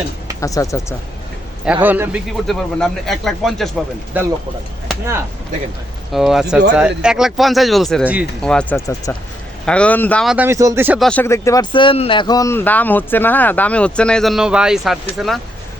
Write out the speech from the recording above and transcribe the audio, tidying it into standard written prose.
আচ্ছা আচ্ছা আচ্ছা, এখন এটা বিক্রি করতে পারবেন না, আপনি 1,50,000 পাবেন, 1.5 লক্ষ টাকা। না। দেখেন। ও আচ্ছা আচ্ছা, যদি হয় তাহলে দিতে 1,50,000 বলছে রে। জি। ও আচ্ছা আচ্ছা আচ্ছা, এখন দামাদামি চলতেছে দর্শক দেখতে পাচ্ছেন। এখন দাম হচ্ছে না, হ্যাঁ দামে হচ্ছে না, এই জন্য ভাই ছাড়তেছে না।